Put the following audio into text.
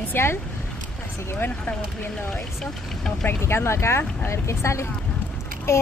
Así que bueno, estamos viendo eso, estamos practicando acá, a ver qué sale.